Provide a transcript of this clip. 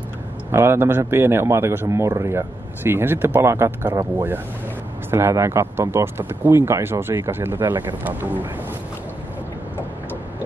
Mä laitan tämmösen pienen omatekoisen morria. Siihen sitten palaa katkaravua ja sitten lähdetään kattoon tosta, että kuinka iso siika sieltä tällä kertaa tulee.